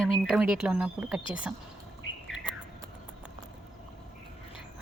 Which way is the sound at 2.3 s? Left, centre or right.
Centre.